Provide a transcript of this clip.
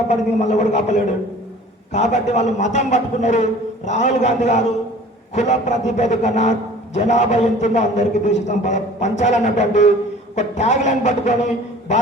కాపాడింది, మళ్ళీ కూడా కాపాడలేడు. కాబట్టి వాళ్ళు మతం పట్టుకున్నారు. రాహుల్ గాంధీ గారు కుల ప్రాతిపదికన జనాభా ఎంతుందో అందరికీ దేశ సంపద పంచాలన్నటువంటి ఒక ట్యాగ్ లైన్ పట్టుకొని.